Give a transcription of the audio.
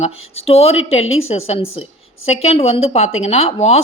Story telling sessions. Second வந்து பார்த்தீங்கன்னா.